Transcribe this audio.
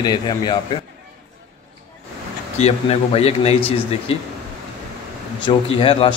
रहे थे हम यहाँ पे कि अपने को भाई एक नई चीज़ दिखी जो कि है।